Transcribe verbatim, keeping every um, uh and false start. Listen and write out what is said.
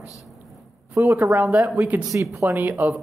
If we look around that, we could see plenty of